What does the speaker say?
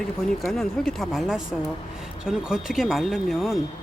이렇게 보니까는 흙이 다 말랐어요. 저는 겉흙이 마르면